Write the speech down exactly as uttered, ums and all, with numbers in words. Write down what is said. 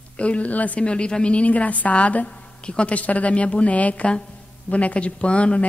Eu lancei meu livro A Menina Engraçada, que conta a história da minha boneca, boneca de pano, né?